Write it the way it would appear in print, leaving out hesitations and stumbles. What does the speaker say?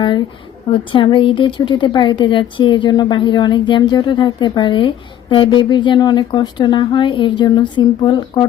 আর হচ্ছে আমরা ঈদের ছুটিতে বাড়িতে যাচ্ছি, এর জন্য বাহিরে অনেক জ্যামজটও থাকতে পারে, তাই বেবির যেন অনেক কষ্ট না হয় এর জন্য সিম্পল।